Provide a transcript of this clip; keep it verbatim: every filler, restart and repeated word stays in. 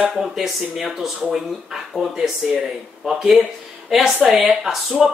Acontecimentos ruins acontecerem, ok? Esta é a sua